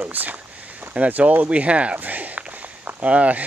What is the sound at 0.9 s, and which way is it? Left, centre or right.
Speech, right.